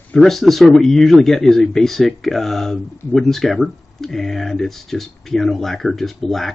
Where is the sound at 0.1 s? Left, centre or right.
Centre.